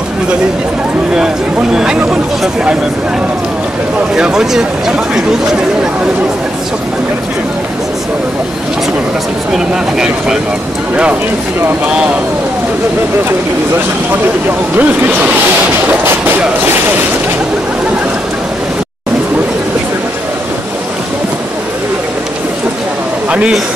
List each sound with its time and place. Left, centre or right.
1.1 s speech: centre
4.1 s speech: centre
9.5 s speech: centre
14.8 s speech: right
15.9 s a sound: right
16.6 s speech: right